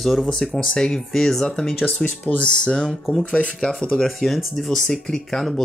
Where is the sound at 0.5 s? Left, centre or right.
Centre.